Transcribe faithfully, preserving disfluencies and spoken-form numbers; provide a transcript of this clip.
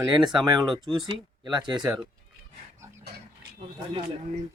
లేని సమయంలో చూసి ఇలా చేశారు.